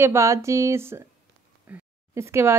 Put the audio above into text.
इसके बाद।